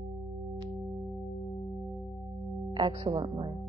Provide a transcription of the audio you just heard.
Excellently.